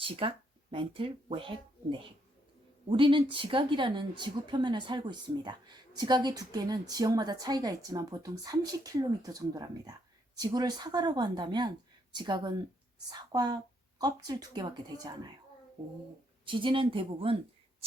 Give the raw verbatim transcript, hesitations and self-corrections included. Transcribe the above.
지각, 맨틀, 외핵, 내핵. 우리는 지각이라는 지구 표면에 살고 있습니다. 지각의 두께는 지역마다 차이가 있지만 보통 삼십 킬로미터 정도랍니다. 지구를 사과라고 한다면 지각은 사과 껍질 두께밖에 되지 않아요. 오. 지진은 대부분